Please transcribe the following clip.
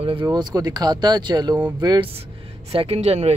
अपने व्यूअर्स को दिखाता चलूँ Vitz second generation.